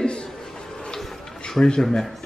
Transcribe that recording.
Treasure map.